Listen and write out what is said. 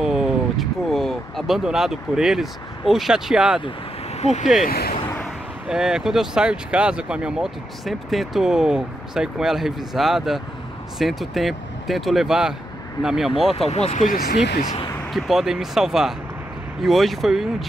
Tipo, abandonado por eles ou chateado. Por quê? Quando eu saio de casa com a minha moto, sempre tento sair com ela revisada, sempre tento levar na minha moto algumas coisas simples que podem me salvar. E hoje foi um dia.